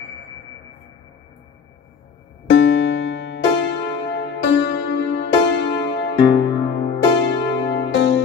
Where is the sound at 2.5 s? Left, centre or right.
Left.